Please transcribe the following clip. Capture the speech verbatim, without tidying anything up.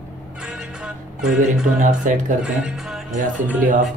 कोई भी रिंगटोन आप सेट करते हैं या सिंपली ऑफ।